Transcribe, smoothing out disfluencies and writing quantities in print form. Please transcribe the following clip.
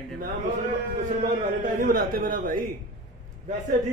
ना मुसलमान वैलेंटाइन नहीं मनाते मेरा भाई, वैसे ठीक।